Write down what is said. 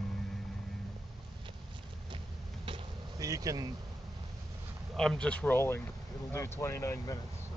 You can, I'm just rolling. It'll do 29 minutes.